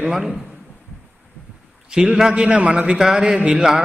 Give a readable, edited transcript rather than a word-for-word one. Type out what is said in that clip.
සිල් රකින්න මනසිකාරයේ සිල්.